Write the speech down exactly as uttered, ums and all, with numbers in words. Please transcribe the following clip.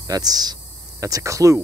That's, that's a clue.